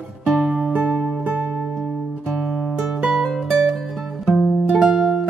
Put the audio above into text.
(no speech)